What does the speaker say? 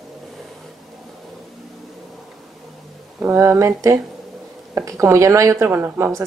Nuevamente, aquí como ya no hay otro, bueno, vamos a